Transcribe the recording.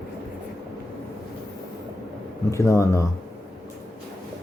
이렇게 나와, 안 나와?